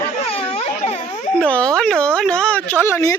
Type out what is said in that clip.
না না না, চল না, নিয়ে।